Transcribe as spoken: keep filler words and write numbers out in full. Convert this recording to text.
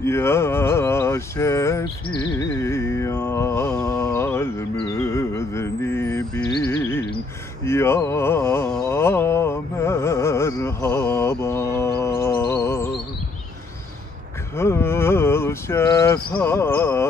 Ya Şefi'al müznibin, ya merhaba. Kıl şefaat.